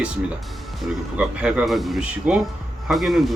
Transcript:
있습니다. 이렇게 부각 8각을 누르시고 확인을.